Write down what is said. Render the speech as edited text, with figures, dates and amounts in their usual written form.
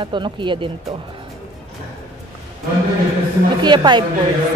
Ito, Nokia din to. Nokia 5 4.